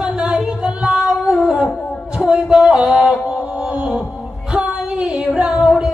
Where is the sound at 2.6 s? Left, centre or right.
Centre.